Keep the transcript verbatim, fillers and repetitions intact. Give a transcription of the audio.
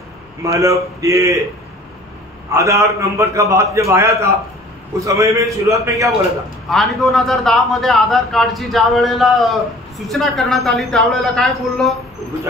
मतलब ये आधार नंबर का बात जब आया था, उस समय में शुरुआत में क्या बोला था? आणि दोन हजार दहा मध्ये आधार कार्डची ज्या वेळेला अ, सूचना करण्यात आली, त्यावेळेला काय बोललो? कुछ।